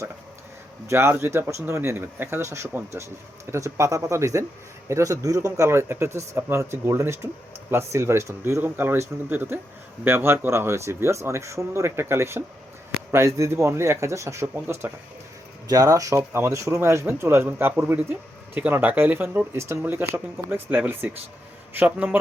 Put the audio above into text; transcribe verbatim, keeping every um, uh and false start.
টাকা। যার যেটা পছন্দ হবে নিয়ে নেবেন, এক হাজার সাতশো পঞ্চাশ। এটা হচ্ছে পাতা পাতা ডিজাইন। এটা হচ্ছে দুই রকম কালার, একটা হচ্ছে আপনার হচ্ছে golden stone plus silver stone, দুই রকম কালার স্টোন কিন্তু এটাতে ব্যবহার করা হয়েছে ভিউয়ার্স। অনেক সুন্দর একটা কালেকশন, প্রাইস দিয়ে দিব অনলি এক হাজার সাতশো পঞ্চাশ টাকা। যারা সব আমাদের শোরুমে আসবেন, চলে আসবেন কাপড় বিডিতে, ঠিকানা Dhaka elephant road, eastern Mallika shopping complex, level six, shop number.